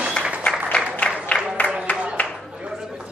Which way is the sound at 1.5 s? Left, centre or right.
Left.